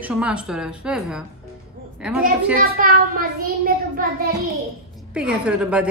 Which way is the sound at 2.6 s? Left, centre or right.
Right.